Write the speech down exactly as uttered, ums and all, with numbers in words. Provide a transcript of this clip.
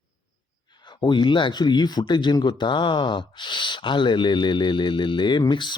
ಓ ಇಲ್ಲ, ಆ್ಯಕ್ಚುಲಿ ಈ ಫುಟೇಜ್ ಏನು ಗೊತ್ತಾ, ಅಲ್ಲೇ ಲೇ ಲೇ ಲೇ ಲೇ ಲೇ ಲೇ ಮಿಕ್ಸ್.